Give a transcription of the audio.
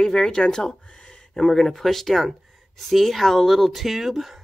Very gentle. And we're going to push down. See how a little tube?